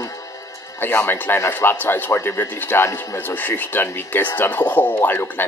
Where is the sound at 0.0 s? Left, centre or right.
Left.